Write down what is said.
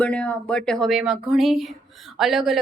But હવે એમાં ઘણી અલગ અલગ.